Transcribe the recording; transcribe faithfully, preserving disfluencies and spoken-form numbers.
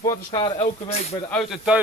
Sportenschade elke week bij de uit- en thuis.